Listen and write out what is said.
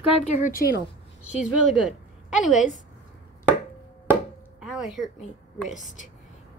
Subscribe to her channel. She's really good. Anyways, ow, I hurt my wrist.